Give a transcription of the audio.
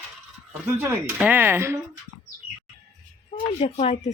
তুলছো নাকি? হ্যাঁ। দেখো আইতে।